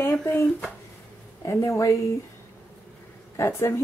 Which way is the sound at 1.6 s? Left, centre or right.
Left.